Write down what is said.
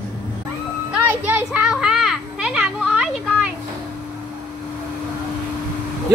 Coi chơi sao ha? Thế nào cũng ói cho coi.